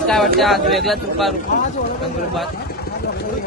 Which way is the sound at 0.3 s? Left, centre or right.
Centre.